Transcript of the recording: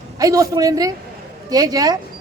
ಐದು ವಸ್ತುಗಳೇನ್ರಿ? ತೇಜ.